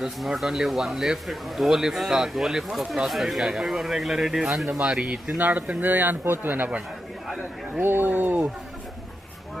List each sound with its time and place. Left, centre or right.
0.0 s a man's voice: centre
5.0 s speech: right
5.4 s speech: right
7.7 s speech: right
8.1 s a sound: right